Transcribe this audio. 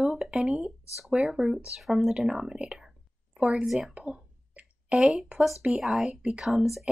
Remove any square roots from the denominator. For example, a plus bi becomes